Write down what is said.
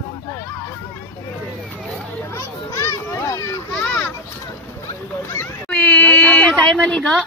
Tayo maligo.